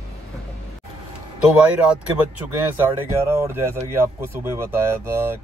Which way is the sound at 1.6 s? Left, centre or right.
Centre.